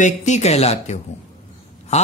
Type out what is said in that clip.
व्यक्ति कहलाते हो।